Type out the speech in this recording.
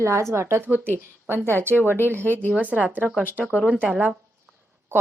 लाज वाटत होती. पण त्याचे वडील हे दिवसरात्र कष्ट करून त्याला.